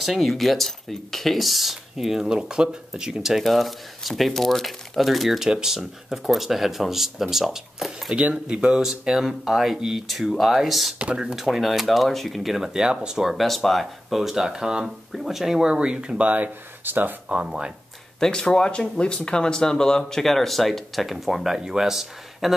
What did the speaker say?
You get the case, you get a little clip that you can take off, some paperwork, other ear tips, and of course the headphones themselves. Again, the Bose MIE2Is, $129. You can get them at the Apple Store, Best Buy, Bose.com, pretty much anywhere where you can buy stuff online. Thanks for watching. Leave some comments down below. Check out our site, techinform.us. And then